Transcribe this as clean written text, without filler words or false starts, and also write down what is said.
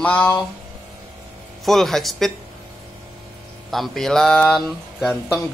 Full high speed, tampilan ganteng.